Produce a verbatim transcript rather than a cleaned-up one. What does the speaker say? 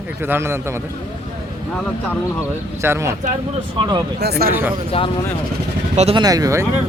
একটু ধারণা দেন তো আমাদের। না হলে চার মন হবে। চার মন। চার মনে শর্ট হবে। একটু short। চার মনে হবে। কতক্ষণে আসবে ভাই?